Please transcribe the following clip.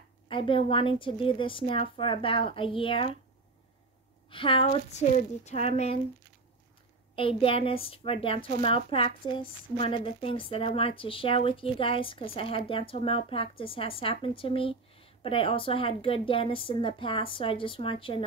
I've been wanting to do this now for about a year. How to determine a dentist for dental malpractice. One of the things that I want to share with you guys, because I had dental malpractice has happened to me, but I also had good dentists in the past, so I just want you to know.